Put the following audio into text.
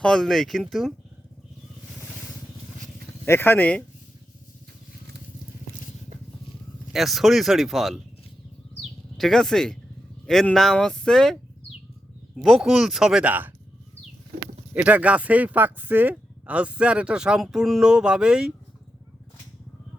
ফল নেই, কিন্তু এখানে ছড়ি ছড়ি ফল, ঠিক আছে। এর নাম হচ্ছে বকুল সবেদা। এটা গাছেই পাকছে হচ্ছে, আর এটা সম্পূর্ণভাবেই।